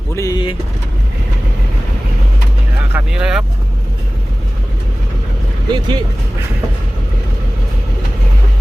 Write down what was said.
บุรี นี่ฮะคันนี้เลยครับ นี่ที่